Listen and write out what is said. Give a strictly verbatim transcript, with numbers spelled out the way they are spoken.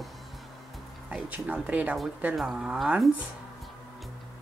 Aici, în al treilea unghi de lanț.